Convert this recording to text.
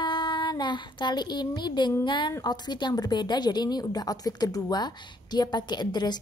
Nah, kali ini dengan outfit yang berbeda. Jadi ini udah outfit kedua. Dia pakai dress.